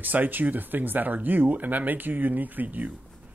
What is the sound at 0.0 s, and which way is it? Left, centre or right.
Speech, right.